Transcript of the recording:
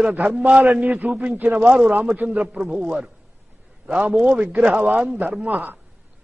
ధర్మాలన్నీ చూపించిన వారు రామచంద్ర ప్రభువు వారు. రామో విగ్రహవాన్ ధర్మ.